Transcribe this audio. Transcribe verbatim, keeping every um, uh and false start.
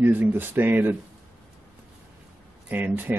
Using the standard antenna.